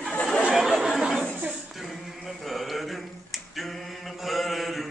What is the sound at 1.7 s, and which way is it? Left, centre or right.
Finger snapping, centre.